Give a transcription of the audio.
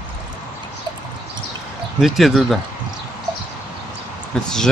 Di ti je Duda? Jesi.